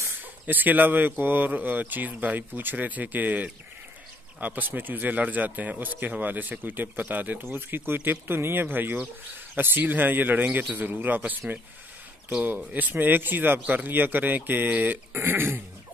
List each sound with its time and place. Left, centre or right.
0.5 s speech: right
12.7 s speech: right